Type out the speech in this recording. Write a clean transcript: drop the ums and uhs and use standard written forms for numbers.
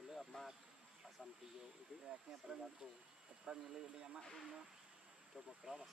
លើអាម៉ាតអាសំទីយោអីគេ គ្នាប្រឹងប្រឹងលឺលេងអាម៉ាក់រុញមក ចុះមកក្រោម។